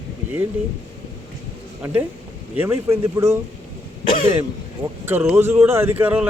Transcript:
ఏంటి అంటే ఏమైపోయింది ఇప్పుడు? అంటే ఒక్కరోజు కూడా అధికారం.